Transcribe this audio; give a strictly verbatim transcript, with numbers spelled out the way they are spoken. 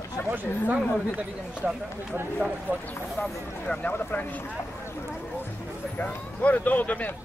Ще може само върви да видим нещата. Върви само само няма да прави нищо. Така. Горе-долу до мен.